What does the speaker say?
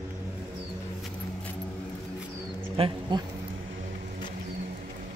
Hey, what?